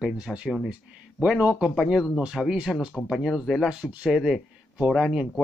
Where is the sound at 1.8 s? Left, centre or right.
Centre.